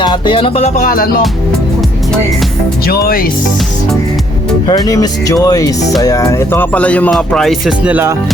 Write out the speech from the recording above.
Ate, ano pala pangalan mo? Joyce. Joyce. Her name is Joyce. Ayan. Ito nga pala yung mga prices nila.